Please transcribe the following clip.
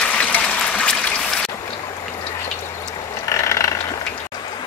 (no speech)